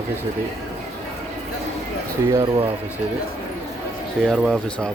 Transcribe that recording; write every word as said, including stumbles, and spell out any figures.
Office ఇది, CRO office ఇది, CRO office.